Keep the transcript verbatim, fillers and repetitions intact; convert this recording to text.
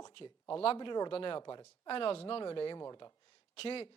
Ki. Allah bilir orada ne yaparız. En azından öleyim orada. Ki.